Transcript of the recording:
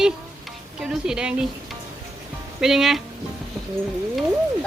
เกลดูสีแดงดิ เป็นยังไง โอ้โห